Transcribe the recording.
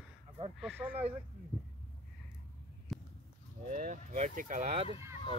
Agora ficou só nós aqui. É, agora ter calado.